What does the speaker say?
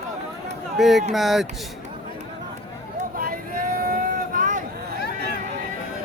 Big match.